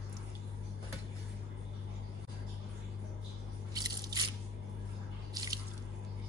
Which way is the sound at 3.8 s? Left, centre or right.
Centre.